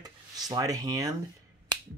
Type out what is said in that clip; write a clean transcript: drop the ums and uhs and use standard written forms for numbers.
Sleight of hand.